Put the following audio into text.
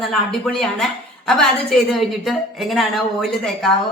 നല്ല അടിപൊളിയാണ്. അപ്പൊ അത് ചെയ്ത് കഴിഞ്ഞിട്ട് എങ്ങനെയാണ് ഓയിൽ തേക്കാവോ.